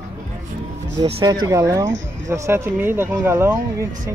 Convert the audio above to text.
17 galão, 17 milha com galão e 25.